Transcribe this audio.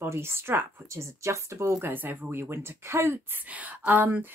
body strap, which is adjustable, goes over all your winter coats.